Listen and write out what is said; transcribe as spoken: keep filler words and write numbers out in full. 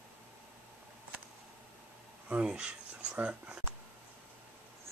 Let me see the front.